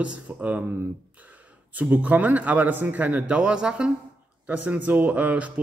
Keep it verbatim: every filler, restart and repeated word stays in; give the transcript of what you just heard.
Ähm, zu bekommen, aber das sind keine Dauersachen, das sind so äh,